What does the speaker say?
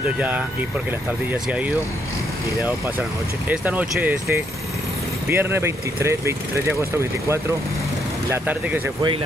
Ya aquí porque la tarde ya se ha ido y le ha dado paso a la noche. Esta noche, este viernes 23 de agosto 24, la tarde que se fue y la